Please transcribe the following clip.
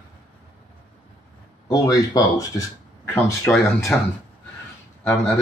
All these bolts just come straight undone. I haven't had